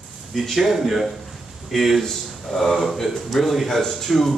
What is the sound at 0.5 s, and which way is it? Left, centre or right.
A man's voice, centre.